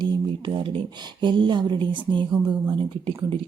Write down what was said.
വീട്ടുകാരുടെയും എല്ലാവരുടെയും സ്നേഹവും ബഹുമാനവും കിട്ടിക്കൊണ്ടിരിക്കും.